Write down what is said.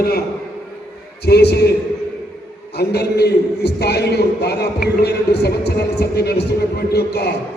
చేసి అందరినీ ఈ స్థాయిలో దాదాపు 22 సంవత్సరాల సంధి నడుస్తున్నటువంటి యొక్క.